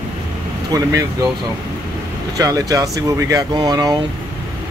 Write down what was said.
20 minutes ago, so just trying to let y'all see what we got going on.